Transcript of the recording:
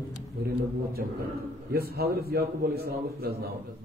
نوٗرِ نبوت چمکان، یۄس حضرت یعقوب علیہ السلام ٲسۍ پرٛزناوان۔